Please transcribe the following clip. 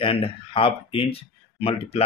and half inch multiply.